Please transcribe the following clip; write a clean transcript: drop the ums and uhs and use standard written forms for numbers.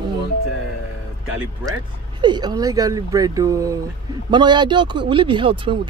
Want garlic bread? Hey, I like garlic bread though. But no, yeah, will it be health when we